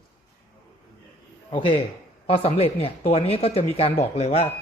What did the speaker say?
โอเค พอสำเร็จเนี่ย ตัวนี้ก็จะมีการบอกเลยว่า